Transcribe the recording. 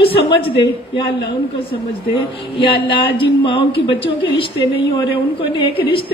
समझ दे या अल्लाह, उनको समझ दे या अल्लाह। जिन माओ के बच्चों के रिश्ते नहीं हो रहे, उनको नेक रिश्ते।